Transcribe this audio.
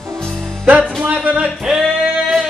That's why I care.